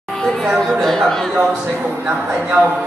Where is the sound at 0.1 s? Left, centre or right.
Centre.